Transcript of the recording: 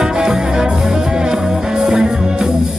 (no speech)